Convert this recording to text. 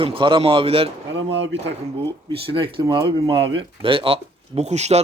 Kara maviler. Kara mavi bir takım bu. Bir sinekli mavi, bir mavi. Ve bu kuşlar.